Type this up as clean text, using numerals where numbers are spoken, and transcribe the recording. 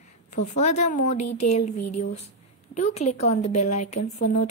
For further more detailed videos, do click on the bell icon for notifications.